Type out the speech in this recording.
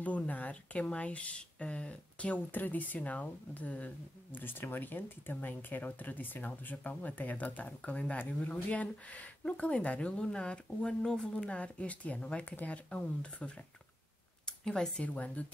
Lunar, que é mais, que é o tradicional do Extremo Oriente e também que era o tradicional do Japão, até adotar o calendário gregoriano. No calendário lunar, o Ano Novo Lunar este ano vai calhar a 1 de fevereiro. E vai ser o ano do